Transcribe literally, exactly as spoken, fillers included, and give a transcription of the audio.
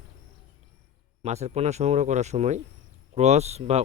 মাছের পোনা সংগ্রহ করার সময় ক্রস বা।